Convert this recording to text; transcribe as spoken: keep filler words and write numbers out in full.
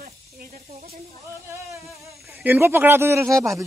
इनको पकड़ा दो जरा साहब भाभी।